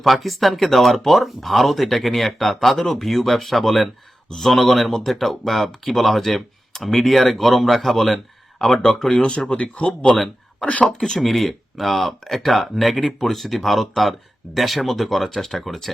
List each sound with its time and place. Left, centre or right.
0.0 s speech: centre
8.9 s speech: centre
9.5 s speech: left
9.8 s speech: centre